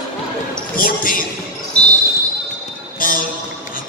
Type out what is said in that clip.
14. Foul.